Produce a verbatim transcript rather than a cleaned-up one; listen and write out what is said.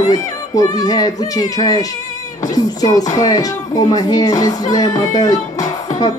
With what we have, which ain't trash. Two souls clash. Hold my hand as you lay on my belly. Pop.